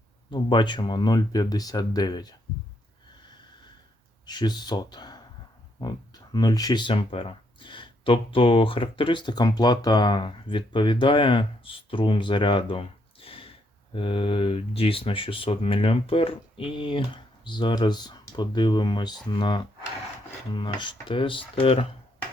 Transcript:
Ну, бачимо 0,59. 600. От, 0,6 ампера. Тобто характеристикам плата відповідає, струм заряду дійсно 600 мА. І зараз подивимось на наш тестер.